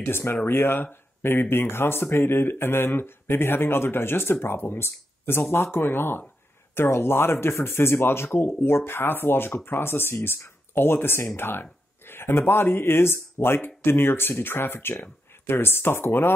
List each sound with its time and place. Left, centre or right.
0.0 s speech: left